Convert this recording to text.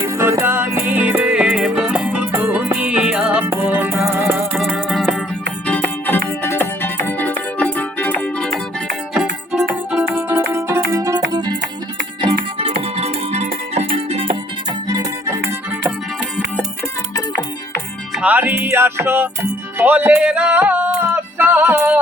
তো জানি রে বন্ধু তুমি আপনা। ছাড়িয়া সকলের আশা।